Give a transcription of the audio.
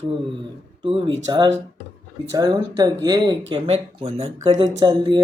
तू विचारून तर घे की मी कोणाकडे चालली.